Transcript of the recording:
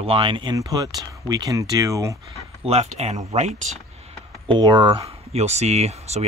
Line input, we can do left and right, or you'll see, so we